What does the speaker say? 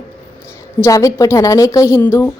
जावेद पठाण अनेक हिंदू.